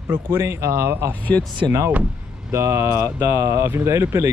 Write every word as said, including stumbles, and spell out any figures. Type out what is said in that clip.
Procurem a, a Fiat Sinal da, da Avenida Hélio Pellegrini.